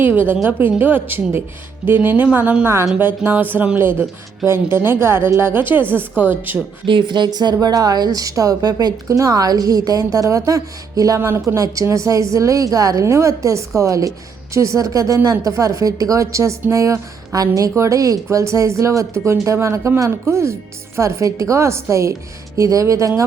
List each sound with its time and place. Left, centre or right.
0.4 s a woman's voice: right
2.6 s a woman's voice: right
4.4 s a woman's voice: right
7.1 s a woman's voice: right